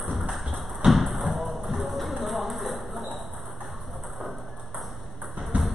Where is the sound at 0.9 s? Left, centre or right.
Centre.